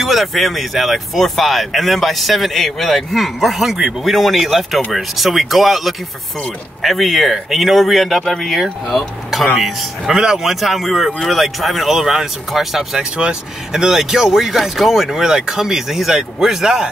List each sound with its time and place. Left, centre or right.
0.0 s speech: centre